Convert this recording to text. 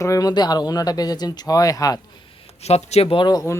মধ্যে। আর ওনাটা পেয়ে যাচ্ছেন 6 হাত, সবচেয়ে বড়।